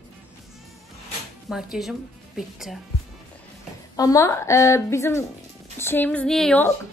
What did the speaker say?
Makyajım bitti. Ama bizim şeyimiz niye yok?